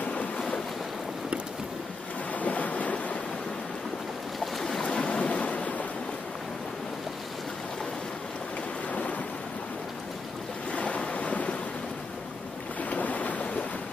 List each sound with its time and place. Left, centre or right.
2.3 s boat: left
4.6 s boat: centre
4.8 s waves: left
10.7 s waves: left
12.9 s boat: left